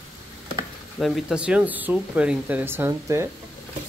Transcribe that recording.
La invitación súper interesante.